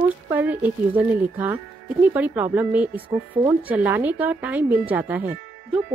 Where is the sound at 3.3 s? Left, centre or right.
Centre.